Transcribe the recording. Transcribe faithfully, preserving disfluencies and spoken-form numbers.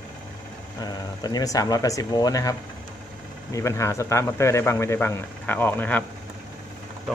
ตอนนี้เป็น สามร้อยแปดสิบ โวลต์นะครับ มีปัญหาสตาร์ทมอเตอร์ได้บ้างไม่ได้บ้างขาออกนะครับ